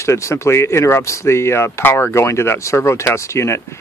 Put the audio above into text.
It simply interrupts the power going to that Servotest unit.